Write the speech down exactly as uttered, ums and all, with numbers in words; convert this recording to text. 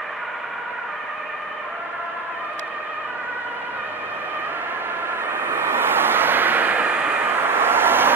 (no speech)